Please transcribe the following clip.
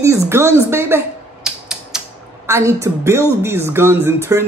These guns, baby. I need to build these guns and turn